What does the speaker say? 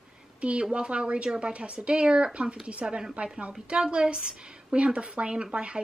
The Wallflower Rager by Tessa Dare, Punk 57 by Penelope Douglas, We Hunt the Flame by